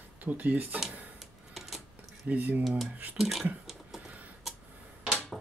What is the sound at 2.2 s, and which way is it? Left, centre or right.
Speech, right.